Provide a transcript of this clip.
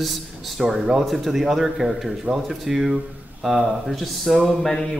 story, relative to the other characters, relative to, there's just so many